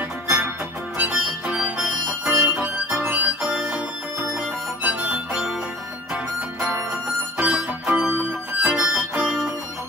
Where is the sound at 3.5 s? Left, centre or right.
Centre.